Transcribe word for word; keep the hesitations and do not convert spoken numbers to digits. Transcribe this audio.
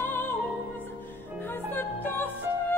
As the dust.